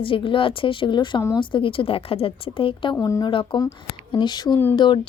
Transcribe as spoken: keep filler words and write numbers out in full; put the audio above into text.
যেগুলো আছে সেগুলো সমস্ত কিছু দেখা যাচ্ছে, তাই একটা অন্যরকম মানে সুন্দর।